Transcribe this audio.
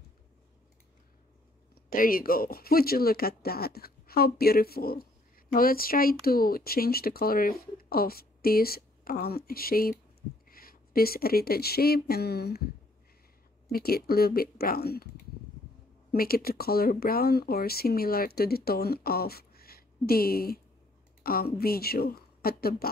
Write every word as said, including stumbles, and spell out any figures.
There you go. Would you look at that? How beautiful. Now let's try to change the color of this, um, shape, this edited shape, and make it a little bit brown. Make it the color brown or similar to the tone of the, um, video at the back.